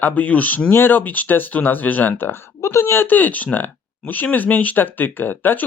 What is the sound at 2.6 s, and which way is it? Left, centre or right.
Speech, left.